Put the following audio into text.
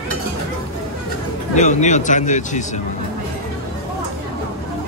你有沾这个起司吗？